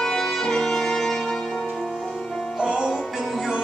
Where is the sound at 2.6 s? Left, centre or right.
Centre.